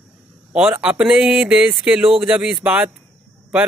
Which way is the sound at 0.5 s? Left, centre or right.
Centre.